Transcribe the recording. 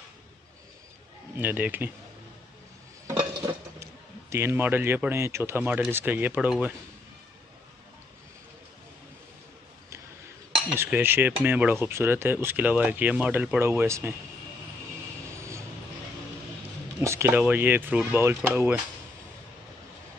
ये देख लें, तीन मॉडल ये पड़े हैं, चौथा मॉडल इसका ये पड़ा हुआ है, स्क्वायर शेप में बड़ा खूबसूरत है। उसके अलावा एक ये मॉडल पड़ा हुआ है इसमें। उसके अलावा ये एक फ्रूट बाउल पड़ा हुआ है।